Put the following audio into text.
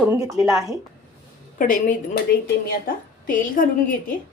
करून घेतलेला आहे. कढईमध्ये इथे मी आता तेल घालून घेते.